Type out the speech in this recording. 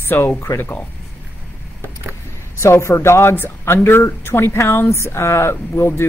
So critical. So for dogs under 20 pounds, we'll do